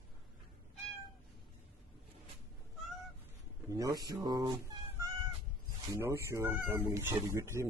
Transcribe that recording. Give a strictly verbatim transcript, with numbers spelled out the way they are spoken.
Minnoşum. Minnoşum. Ben bunu içeri götüreyim.